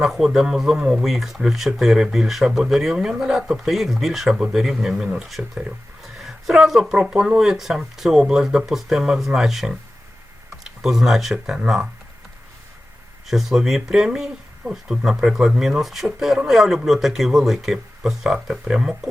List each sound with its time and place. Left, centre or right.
0.0 s speech: centre
13.2 s speech: centre